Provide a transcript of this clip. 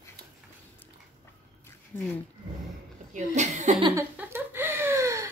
Cute.